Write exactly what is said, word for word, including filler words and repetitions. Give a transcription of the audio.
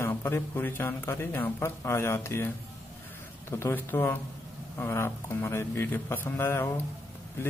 यहाँ पर ये पूरी जानकारी यहाँ पर आ जाती है। तो दोस्तों अगर आपको हमारा ये वीडियो पसंद आया हो।